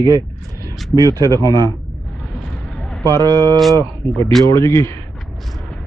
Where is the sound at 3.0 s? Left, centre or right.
Right.